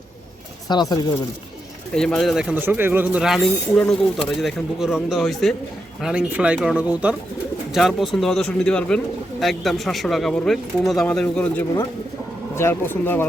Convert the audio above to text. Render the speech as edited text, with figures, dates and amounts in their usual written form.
সারাসারি করবেন। এই যে মাদিরা দেখেন দর্শক, এগুলো কিন্তু রানিং উড়ানো কবুতর। এই যে দেখেন বুকের রং দেওয়া হয়েছে, রানিং ফ্লাই করানো কবুতর। যার পছন্দ হয় দর্শক নিতে পারবেন, একদম 700 টাকা পড়বে, কোনো দামাদামি করেন যাবো না। যার পছন্দ হয়।